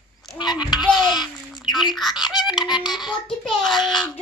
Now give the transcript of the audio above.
Potty.